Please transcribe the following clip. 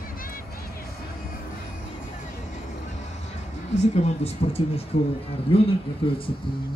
За команду спортивной школы «Орленок» готовится.